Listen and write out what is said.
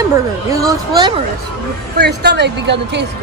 Hamburger. It looks glamorous for your stomach because it tastes good.